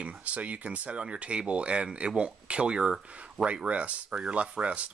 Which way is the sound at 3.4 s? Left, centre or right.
Right.